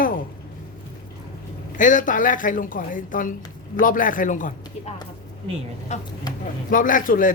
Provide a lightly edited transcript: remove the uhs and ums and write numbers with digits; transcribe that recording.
ว เอ้ยแล้วตอนแรกใครลงก่อนไอ้ตอนรอบแรกใครลงก่อน คิดอาครับ นี่ไหม รอบแรกสุดเลย